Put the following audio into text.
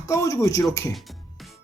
가까워지고 있지, 이렇게.